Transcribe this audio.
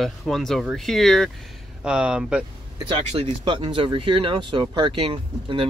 One's over here, but it's actually these buttons over here now. So parking and then